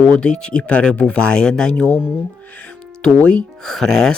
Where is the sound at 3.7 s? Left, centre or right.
Centre.